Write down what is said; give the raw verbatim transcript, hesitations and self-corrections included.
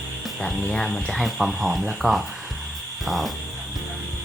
แบบนี้มันจะให้ความหอมแล้วก็